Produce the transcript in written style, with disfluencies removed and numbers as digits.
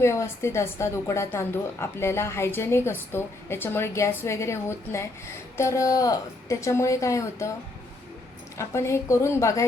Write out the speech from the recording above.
व्यवस्थित असतात उकडा तांदूळ, आपल्याला हायजेनिक असतो, याच्यामुळे गॅस वगैरे होत नाही. तर त्याच्यामुळे काय होतं, आपण हे करून बघायचं.